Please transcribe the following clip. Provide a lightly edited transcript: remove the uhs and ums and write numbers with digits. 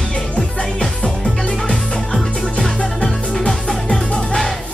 우리 사이에서 헷갈리고 있어. 아무리 친구지만 사랑하는 수는 없어. 양보해.